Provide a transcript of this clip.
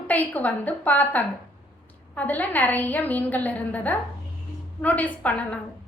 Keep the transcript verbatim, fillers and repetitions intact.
குட்டைக்கு வந்து பார்த்தாங்க. அதில் நிறைய மீன்கள் இருந்ததை நோட்டீஸ் பண்ணினாங்க.